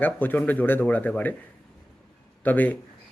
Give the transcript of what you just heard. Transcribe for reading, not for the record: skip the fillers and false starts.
প্রচণ্ড জোরে দৌড়াতে পারে। তবে